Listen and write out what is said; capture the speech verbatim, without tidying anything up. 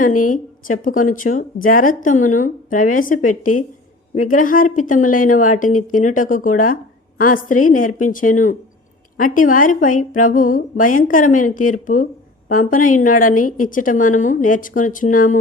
అని చెప్పుకొనుచు జారత్వమును ప్రవేశపెట్టి విగ్రహార్పితములైన వాటిని తినుటకు కూడా ఆ స్త్రీ నేర్పించెను. అట్టి వారిపై ప్రభువు భయంకరమైన తీర్పు పంపనయున్నాడని ఇచ్చట మనము నేర్చుకొనుచున్నాము.